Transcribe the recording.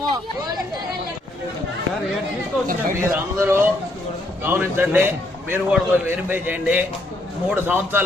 మీరు అందరూ గమనించండి, మీరు కూడా వెరిఫై చేయండి. 3 సంవత్సరాలు.